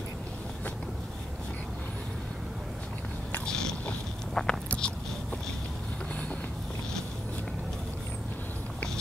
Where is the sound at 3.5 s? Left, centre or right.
Centre.